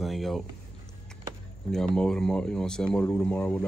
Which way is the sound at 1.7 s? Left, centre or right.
Centre.